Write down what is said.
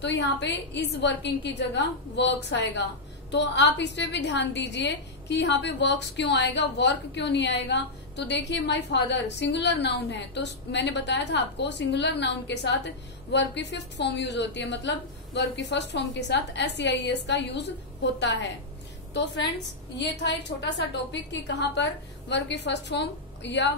तो यहाँ पे is working की जगह वर्क्स आएगा। तो आप इस पे भी ध्यान दीजिए कि यहाँ पे वर्क्स क्यों आएगा, वर्क क्यों नहीं आएगा। तो देखिए my father singular noun है, तो मैंने बताया था आपको सिंगुलर नाउन के साथ वर्ब की fifth form use होती है, मतलब वर्ब की फर्स्ट फॉर्म के साथ S या ES का यूज होता है। तो फ्रेंड्स ये था एक छोटा सा टॉपिक कि कहाँ पर वर्ब की फर्स्ट फॉर्म या।